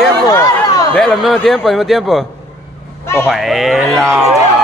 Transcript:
Tiempo. Al mismo tiempo, al mismo tiempo. Ojalá.